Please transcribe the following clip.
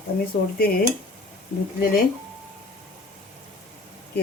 आता मी सोडते हे धुतलेले.